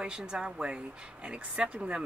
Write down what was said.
Our way and accepting them.